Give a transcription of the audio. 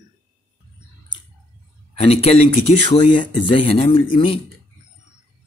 هنتكلم كتير شوية إزاي هنعمل الإيميل.